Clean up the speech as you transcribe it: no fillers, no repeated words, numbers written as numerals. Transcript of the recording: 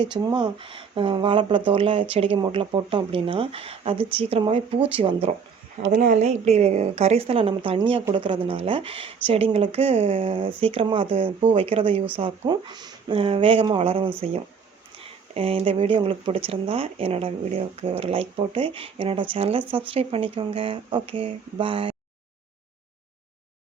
சும்மா வாழைப்பழத்தோலை செடிக்கு மூட்டில் போட்டோம் அப்படின்னா அது சீக்கிரமாகவே பூச்சி வந்துடும். அதனால இப்படி கரிசலை நம்ம தண்ணியாக கொடுக்கறதுனால செடிங்களுக்கு சீக்கிரமாக அது பூ வைக்கிறதும் யூஸ் ஆகும், வேகமாக வளரவும் செய்யும். இந்த வீடியோ உங்களுக்கு பிடிச்சிருந்தா என்னோடய வீடியோவுக்கு ஒரு லைக் போட்டு என்னோடய சேனலை சப்ஸ்கிரைப் பண்ணிக்கோங்க. Okay, bye.